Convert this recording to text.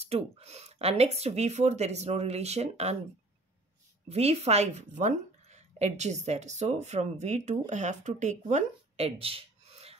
2. And next V4 there is no relation, and V5 one edge is there. So from V2 I have to take one edge.